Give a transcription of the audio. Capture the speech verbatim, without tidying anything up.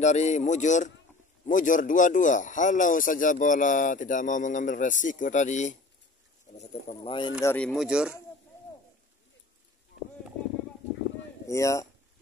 Dari Mujur. Mujur dua dua. Halau saja bola, tidak mau mengambil resiko tadi. Salah satu pemain dari Mujur. Iya.